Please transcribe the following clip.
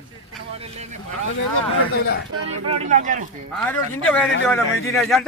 ആരോ നിന്റെ പേരിന്റെ പോലെ മൊയ്തീനെ ഞാൻ.